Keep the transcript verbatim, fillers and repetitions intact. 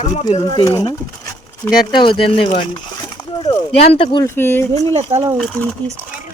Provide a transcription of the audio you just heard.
కుల్ఫీలు ఉంటే ఈయన. ఎట్ట అవుతుంది వాడిని. ఎంత కుల్ఫీ? తల ఒకటి తీసుకో.